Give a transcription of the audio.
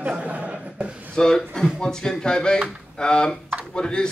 So, once again, KB, what it is.